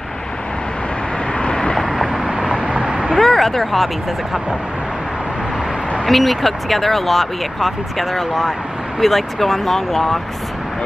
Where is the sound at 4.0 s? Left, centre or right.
Centre.